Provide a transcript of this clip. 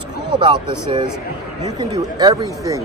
Cool about this is you can do everything.